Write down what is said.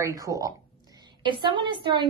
Cool. If someone is throwing